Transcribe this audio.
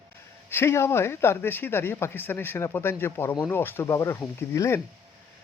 সেই আবহে তার দেশেই দাঁড়িয়ে পাকিস্তানের সেনাপ্রধান যে পরমাণু অস্ত্র ব্যবহারের হুমকি দিলেন,